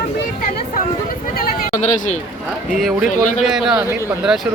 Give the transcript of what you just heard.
मी त्याला समजूनच मी त्याला 1500. ही एवढी कोलंबी आहे ना, मी 1500.